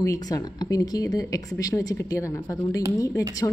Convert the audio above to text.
വീക്സാണ്. അപ്പോൾ എനിക്ക് ഇത് എക്സിബിഷൻ വെച്ച് കിട്ടിയതാണ്. അപ്പോൾ അതുകൊണ്ട് ഇനി വെച്ചോണ്ട്.